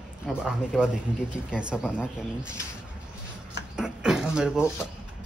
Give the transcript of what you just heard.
अब आने के बाद देखेंगे कि कैसा बना क्या नहीं। मेरे को।